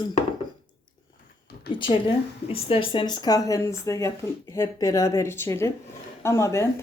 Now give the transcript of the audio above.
İçelim. İsterseniz kahvenizde yapın, hep beraber içelim. Ama ben